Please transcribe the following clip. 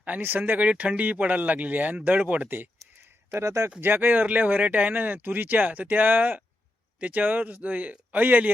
आणि संध्याकाळी थंडीही पडायला लागलेली आहे आणि दड पडते. तर आता ज्या काही अर्ल्या व्हरायटी आहे ना तुरीच्या, तर त्या त्याच्यावर अळी आली.